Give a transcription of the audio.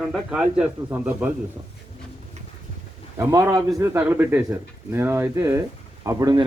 Call చేస్తున్న సందర్భాలు చూసాం. ఎంఆర్ఓ ఆఫీసులో తగలబెట్టేశారు. నేను అయితే అప్పుడు నేను.